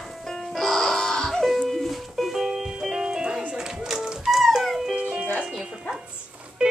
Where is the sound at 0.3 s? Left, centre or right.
Centre.